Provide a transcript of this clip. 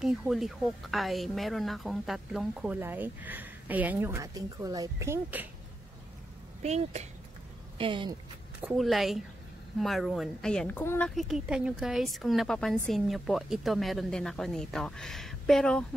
Aking hollyhock ay meron akong tatlong kulay. Ayan yung ating kulay pink, pink, and kulay maroon. Ayan, kung nakikita nyo guys, kung napapansin nyo po, ito meron din ako nito. Pero